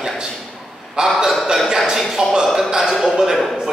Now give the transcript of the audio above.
氧气，然后等等氧气通了，跟氮气 overlap 5分。